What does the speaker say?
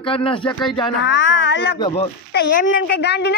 પ્રકારના છે કઈ જાના? હા, અલગ. તો એમને કઈ ગાંડી.